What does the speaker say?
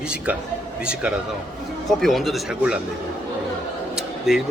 미식가라서 커피 원두도 잘 골랐네 이거. 근데 일부.